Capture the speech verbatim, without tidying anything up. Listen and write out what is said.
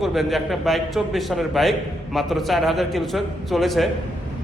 করবেন যে একটা বাইক, চব্বিশ সালের বাইক, মাত্র চার হাজার কিলো চলেছে।